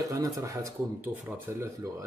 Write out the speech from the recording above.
القناة راح تكون متوفرة بثلاث لغات.